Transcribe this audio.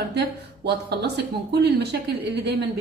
الارداف وهتخلصك من كل المشاكل اللي دايما.